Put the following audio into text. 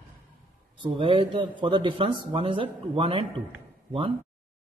So where for the difference, 1 is at 1 and 2, 1.